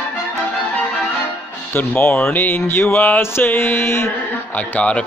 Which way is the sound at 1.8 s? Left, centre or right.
Left.